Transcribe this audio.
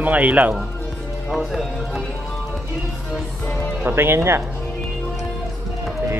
Mga ilaw. Oo, sir. Patingin niya.